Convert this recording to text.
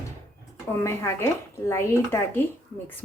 ಒಮ್ಮೆ ಹಾಗೆ ಲೈಟಾಗಿ ಮಿಕ್ಸ್.